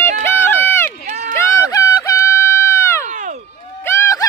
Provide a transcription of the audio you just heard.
Keep going! Go, go, go! Go, go!